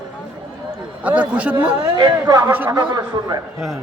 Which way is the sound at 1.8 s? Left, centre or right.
Right.